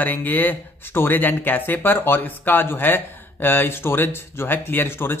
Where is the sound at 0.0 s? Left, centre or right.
Left.